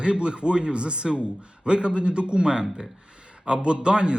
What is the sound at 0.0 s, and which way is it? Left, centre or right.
A man's voice, right.